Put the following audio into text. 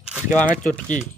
उसके बाद में चुटकी।